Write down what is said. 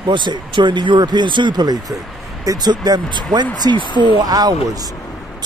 What's it, during the European Super League thing? It took them 24 hours.